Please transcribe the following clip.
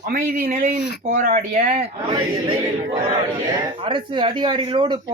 அமைதி நிலையில் போராடிய அரசு அதிகாரிகளோடு.